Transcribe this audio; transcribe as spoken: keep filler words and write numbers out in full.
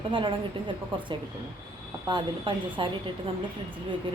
നല്ലോണം കിട്ടും, ചിലപ്പോൾ കുറച്ചേ കിട്ടുള്ളൂ. അപ്പോൾ അതിൽ പഞ്ചസാര ഇട്ടിട്ട് നമ്മൾ ഫ്രിഡ്ജിൽ വെക്കും.